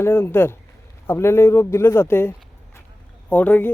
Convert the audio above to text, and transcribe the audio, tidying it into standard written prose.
आल्यानंतर आपल्याला हे रोप दिलं जाते. ऑर्डर.